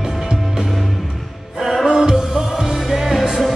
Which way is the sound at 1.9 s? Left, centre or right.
Right.